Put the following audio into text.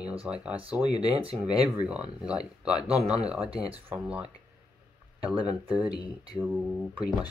He was like, I saw you dancing with everyone. Like not none. I danced from like 11:30 till pretty much.